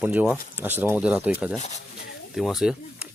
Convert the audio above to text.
आपण जेव्हा आश्रमामध्ये राहतो एखाद्या, तेव्हा असे.